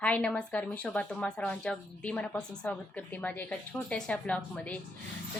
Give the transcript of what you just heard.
हाय, नमस्कार. मी शोभा, तुम्हा सर्वांच्या अगदी मनापासून स्वागत करते माझ्या एका छोट्याशा ब्लॉगमध्ये. तर